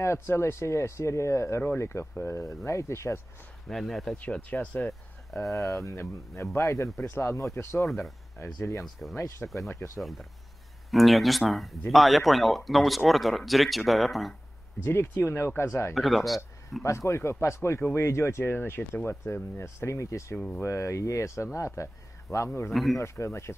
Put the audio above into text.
Целая серия роликов. Знаете, сейчас на этот счет. Сейчас Байден прислал notice order Зеленскому. Знаете, что такое notice order? Нет, не знаю. А, я понял. Notice order, directive, да, я понял. Директивное указание. Догадался. Поскольку вы идете, значит, вот, стремитесь в ЕС и НАТО, вам нужно немножко, значит,